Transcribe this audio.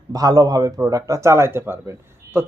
ভালোভাবে প্রোডাক্টটা চালাইতে পারবেন। তো।